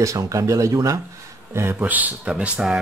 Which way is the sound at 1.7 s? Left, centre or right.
Right.